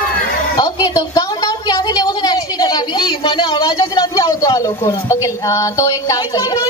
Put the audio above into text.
Okay, તો countdown ક્યાંથી લેવું છે નેક્સ્ટ જણાવીએ. મને અવાજ જ નથી આવતો આ લોકોનો. ઓકે, તો એક કામ કરીએ.